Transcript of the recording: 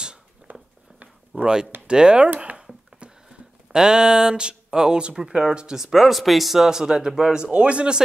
Right there. And I also prepared this barrel spacer so that the barrel is always in the same